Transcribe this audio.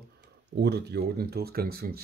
oder Diodendurchgangsfunktion.